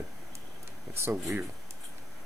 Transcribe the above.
It's so weird.